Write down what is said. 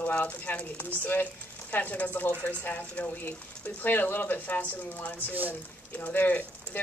A while to kind of get used to it. Kind of took us the whole first half. You know, we played a little bit faster than we wanted to, and you know, their